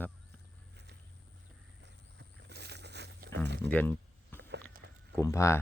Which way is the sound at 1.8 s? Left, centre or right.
Right.